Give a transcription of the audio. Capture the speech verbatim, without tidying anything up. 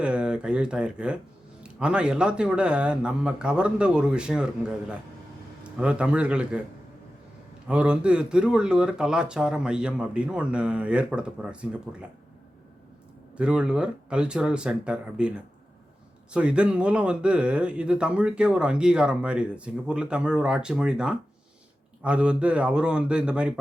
கையெழுத்தாயிருக்கு. ஆனால் எல்லாத்தையும் விட நம்ம கவர்ந்த ஒரு விஷயம் இருக்குங்க அதில். அதாவது தமிழர்களுக்கு அவர் வந்து திருவள்ளுவர் கலாச்சார மையம் அப்படின்னு ஒன்று ஏற்படுத்த போகிறார் சிங்கப்பூரில், திருவள்ளுவர் கல்ச்சுரல் சென்டர் அப்படின்னு. ஸோ இதன் மூலம் வந்து இது தமிழுக்கே ஒரு அங்கீகாரம் மாதிரி. இது சிங்கப்பூரில் தமிழ் ஒரு ஆட்சி மொழி தான். அது வந்து அவரும் வந்து இந்த மாதிரி.